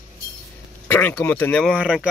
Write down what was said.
Como tenemos arrancado.